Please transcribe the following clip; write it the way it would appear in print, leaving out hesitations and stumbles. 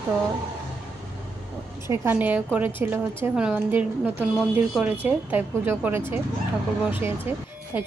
তো সেখানে করেছিল হচ্ছে হনুমানজির নতুন মন্দির করেছে, তাই পুজো করেছে, ঠাকুর বসিয়েছে। তাই।